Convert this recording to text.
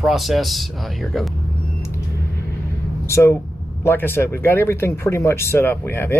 Process. Here goes. So, like I said, we've got everything pretty much set up. We have